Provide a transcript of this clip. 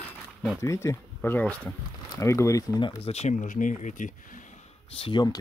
Вот, видите, пожалуйста. А вы говорите, зачем нужны эти съемки.